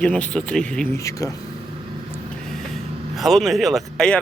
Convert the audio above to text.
93 гривничка. Галони грелок, а я.